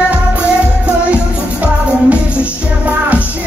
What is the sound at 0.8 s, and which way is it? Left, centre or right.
Music, centre.